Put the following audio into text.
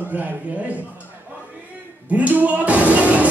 Drag, eh?